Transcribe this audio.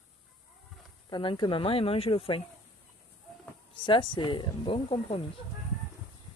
Pendant que maman elle mange le foin. Ça, c'est un bon compromis.